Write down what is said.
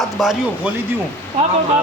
બારીઓ ખોલી દઉં.